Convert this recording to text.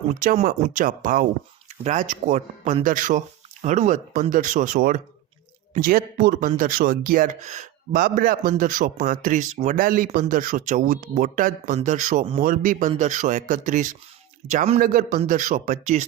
ઊંચામાં ઊંચા ભાવ રાજકોટ 1500, હળવદ 1516, જેતપુર 1511, બાબરા 1535, વડાલી 1514, બોટાદ 1500, મોરબી 1531, જામનગર 1525.